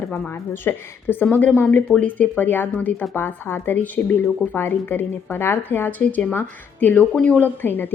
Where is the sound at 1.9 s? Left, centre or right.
Left.